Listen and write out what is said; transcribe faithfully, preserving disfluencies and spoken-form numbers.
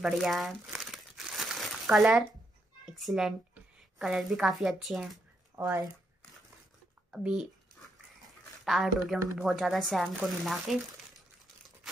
बढ़िया है। Colour excellent, colour भी काफ़ी अच्छे हैं। और अभी टायर्ड हो गया हूँ बहुत ज़्यादा सैम को मिला के।